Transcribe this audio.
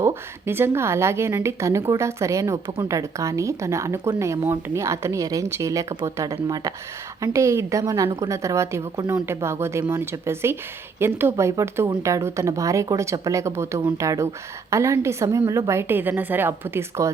నిజంగా అలాగేనండి, తను కూడా సరే అని ఒప్పుకుంటాడు. కానీ తను అనుకున్న అమౌంట్ని అతను అరేంజ్ చేయలేకపోతాడనమాట. అంటే ఇద్దామని అనుకున్న తర్వాత ఇవ్వకుండా ఉంటే బాగోదేమో అని చెప్పేసి ఎంతో భయపడుతూ ఉంటాడు. తన భార్య కూడా చెప్పలేకపోతూ ఉంటాడు. అలాంటి సమయంలో బయట ఏదైనా సరే అప్పు తీసుకోవాలి.